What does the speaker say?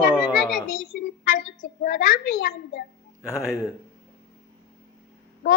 Yanına da değişim para çıkıyor ama yandı. Aynen. Bu.